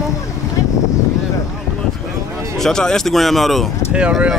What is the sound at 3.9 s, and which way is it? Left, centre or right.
Speech, centre.